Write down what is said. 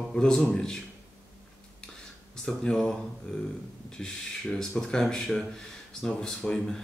Rozumieć. Ostatnio gdzieś spotkałem się znowu w swoim